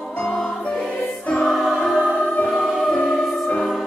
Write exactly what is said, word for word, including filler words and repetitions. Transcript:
Of his.